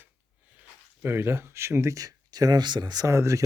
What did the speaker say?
Böyle. Şimdi kenar sıra. Sadece.